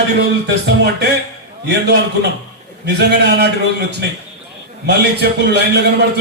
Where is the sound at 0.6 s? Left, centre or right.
Right.